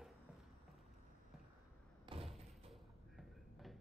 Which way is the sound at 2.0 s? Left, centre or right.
Centre.